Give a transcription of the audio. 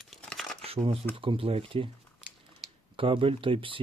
Що у нас тут в комплекті? Кабель Type-C.